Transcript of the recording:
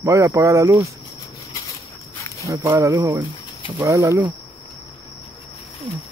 Voy a apagar la luz. Voy a apagar la luz, joven. Apagar la luz.